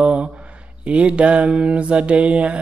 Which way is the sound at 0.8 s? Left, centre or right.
Right.